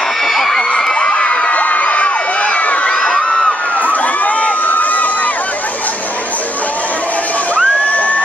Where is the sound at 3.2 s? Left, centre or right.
Centre.